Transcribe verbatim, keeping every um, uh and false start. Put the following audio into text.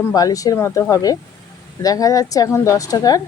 বালিশের মতো হবে। দেখা যাচ্ছে এখন দশ টাকার।